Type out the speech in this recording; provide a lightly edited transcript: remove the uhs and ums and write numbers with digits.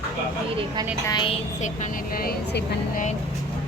ভিড়, এখানে লাইন, সেখানে লাইন, সেখানে লাইন।